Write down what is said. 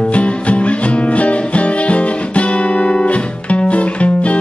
(no speech)